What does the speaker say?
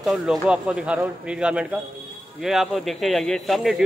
तो लोगो आपको दिखा रहा हूँ प्रीत गारमेंट का, ये आप देखते जाइए। सामने।